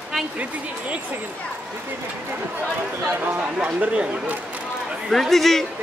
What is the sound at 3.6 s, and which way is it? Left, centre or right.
Speech, right.